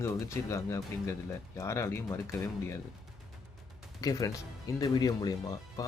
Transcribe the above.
வகிச்சிருக்காங்க அப்படிங்கிறதுல யாராலையும் மறுக்கவே முடியாது. ஓகே ஃப்ரெண்ட்ஸ், இந்த வீடியோ மூலயமா.